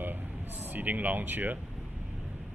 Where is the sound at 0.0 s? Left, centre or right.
Right.